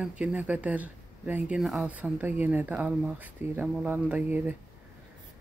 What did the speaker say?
Ki, nə qədər rəngini alsam da yenə də almaq istəyirəm. Onların da yeri.